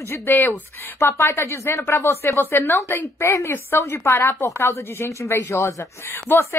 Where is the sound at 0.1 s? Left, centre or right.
Left.